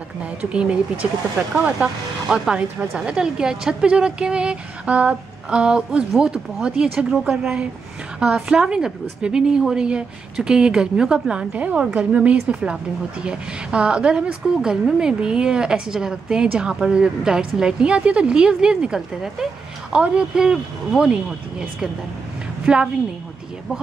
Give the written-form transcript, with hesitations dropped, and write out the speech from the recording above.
रखना है, चूँकि ये मेरे पीछे की तरफ रखा हुआ था और पानी थोड़ा ज़्यादा डल गया है। छत पे जो रखे हुए हैं वो तो बहुत ही अच्छा ग्रो कर रहा है। फ्लावरिंग अभी उसमें भी नहीं हो रही है, क्योंकि ये गर्मियों का प्लांट है और गर्मियों में ही इसमें फ्लावरिंग होती है। अगर हम इसको गर्मियों में भी ऐसी जगह रखते हैं जहाँ पर डायरेक्ट सनलाइट नहीं आती है तो लीव्स निकलते रहते हैं और फिर वो नहीं होती है, इसके अंदर फ्लावरिंग नहीं होती है। बहुत।